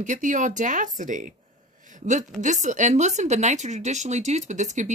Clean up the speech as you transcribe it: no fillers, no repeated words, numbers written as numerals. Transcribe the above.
Get the audacity. This, and listen, the Knights are traditionally dudes, but this could be